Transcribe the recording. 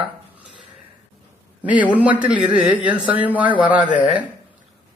நீ உன்மட்டில் இரு, என் சமீபமாய் வராதே.